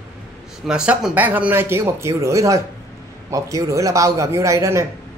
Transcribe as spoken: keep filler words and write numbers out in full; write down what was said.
Mà shop mình bán hôm nay chỉ có một triệu rưỡi thôi. Một triệu rưỡi là bao gồm nhiêu đây đó anh em.